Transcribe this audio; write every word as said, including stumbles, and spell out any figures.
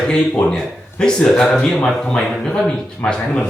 เที่ยวญี่ปุ่นเนี่ยเฮ้ยเสื่อทาตามิมาทำไมมันไม่ค่อยมีมาใช้ในเมือง